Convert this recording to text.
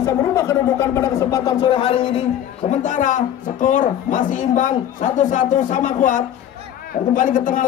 Bisa merubah kedudukan pada kesempatan sore hari ini. Sementara skor masih imbang 1-1 sama kuat. Dan kembali ke tengah.